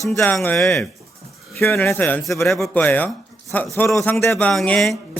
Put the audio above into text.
심장을 표현을 해서 연습을 해볼 거예요. 서로 상대방의